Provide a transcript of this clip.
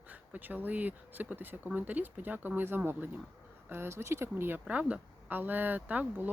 Почали сипатися коментарі з подяками і замовленнями. Звучить як мрія, правда? Але так було.